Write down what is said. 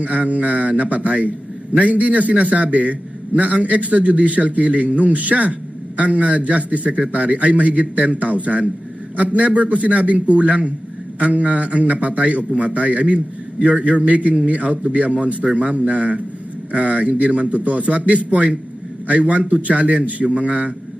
Ang napatay. Na hindi niya sinasabi na ang extrajudicial killing nung siya ang Justice Secretary ay mahigit 10,000. At never ko sinabing kulang ang napatay o pumatay. I mean, you're making me out to be a monster, ma'am, na hindi naman totoo. So at this point, I want to challenge yung mga